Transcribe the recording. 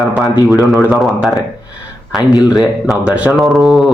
ಅಂತ ಈ ವಿಡಿಯೋ ನೋಡಿದವರು ಅಂತಾರೆ. ಹಂಗಿಲ್ರಿ, ನಾವು ದರ್ಶನ್ ಅವರು.